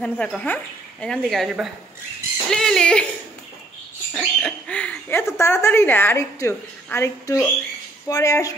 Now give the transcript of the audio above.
এখানে থাকো, হ্যাঁ, এখান থেকে আসবা। লিলি এত তাড়াতাড়ি না, আরেকটু পরে আসবে।